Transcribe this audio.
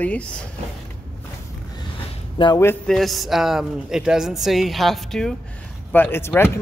Now with this, it doesn't say have to, but it's recommended.